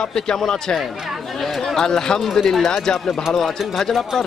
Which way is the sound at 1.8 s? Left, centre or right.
Centre.